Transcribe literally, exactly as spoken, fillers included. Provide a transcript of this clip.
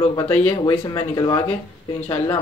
लोग पता ही है, वही सब मैं निकलवा के फिर इंशाल्लाह।